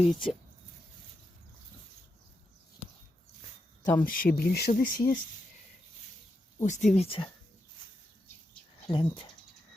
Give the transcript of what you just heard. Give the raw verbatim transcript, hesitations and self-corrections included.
Дивіться. Там ще більше десь є. Ось дивіться. Гляньте.